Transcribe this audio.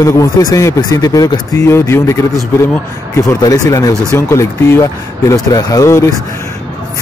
Bueno, como ustedes saben, el presidente Pedro Castillo dio un decreto supremo que fortalece la negociación colectiva de los trabajadores.